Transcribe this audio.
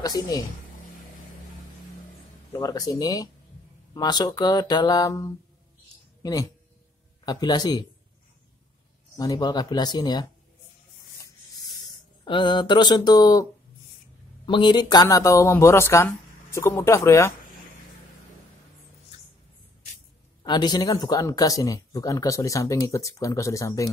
Ke sini, keluar ke sini, masuk ke dalam ini kabilasi, manifold kabilasi ini ya. Terus untuk mengiritkan atau memboroskan cukup mudah bro ya. Nah, di sini kan bukaan gas ini, bukaan gas oli samping, ikut bukaan gas oli samping.